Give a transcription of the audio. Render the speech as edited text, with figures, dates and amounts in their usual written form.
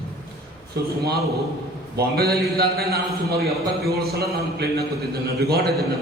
So ಸುಮಾರು ಬಾಂಬೆದಲ್ಲಿ ಇದ್ದಾಗಲೇ ನಾನು ಸುಮಾರು 77 ಸಲ ನಾನು ಪ್ಲೇನ್ನಾಗ ಕೂತಿದ್ದೇನೆ. ರೆಕಾರ್ಡ್ ಇದೆ.